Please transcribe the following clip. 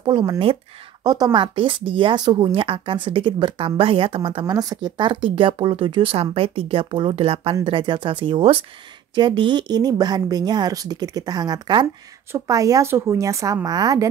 10 menit, otomatis dia suhunya akan sedikit bertambah ya teman-teman, sekitar 37 sampai 38 derajat Celcius. Jadi ini bahan B-nya harus sedikit kita hangatkan supaya suhunya sama dan